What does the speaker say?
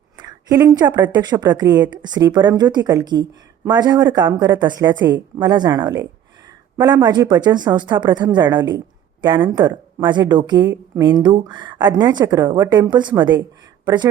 हिलिंगच्या प्रत्यक्ष प्रक्रियेत श्री परमज्योती कल्की माझ्यावर काम करत असल्याचे मला जाणवले. मला माझी पचनसंस्था प्रथम जाणवली. त्यानंतर माझे डोके, मेंदू, आज्ञाचक्र व टेम्पल्समध्ये प्रचंड.